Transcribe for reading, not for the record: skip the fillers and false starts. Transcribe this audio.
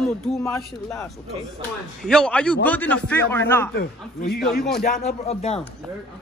I'm gonna do my shit last, okay? Yo, are you building a fit or not? You going down, up, or up, down?